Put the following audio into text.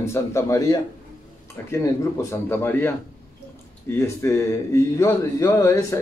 En Santa María, aquí en el grupo Santa María, y yo.